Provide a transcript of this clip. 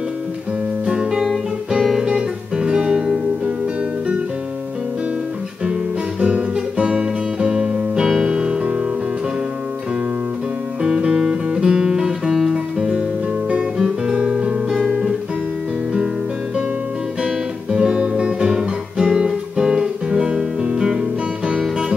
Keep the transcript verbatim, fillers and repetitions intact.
(no speech)